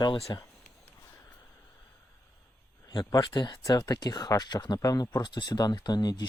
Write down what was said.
Як бачите, це в таких хащах. Напевно, просто сюди ніхто не дійшов.